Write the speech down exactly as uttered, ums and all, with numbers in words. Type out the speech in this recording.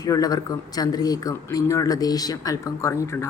വീട്ടിലുള്ളവർക്കും ചന്ദ്രികയ്ക്കും നിന്നോടുള്ള ദേഷ്യം അല്പം കുറഞ്ഞിട്ടുണ്ടാവും.